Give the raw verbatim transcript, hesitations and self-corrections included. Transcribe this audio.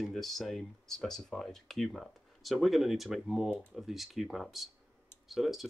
This same specified cube map. So we're going to need to make more of these cube maps. So let's just